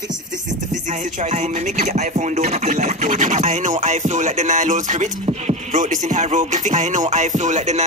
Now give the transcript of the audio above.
If this is the physics you try to mimic, your iPhone don't have the life code. I know I flow like the Nile old spirit. Wrote this in hieroglyphic. I know I flow like the Nile.